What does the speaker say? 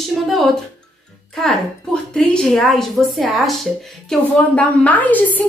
Te manda outro. Cara, por R$ 3 você acha que eu vou andar mais de 5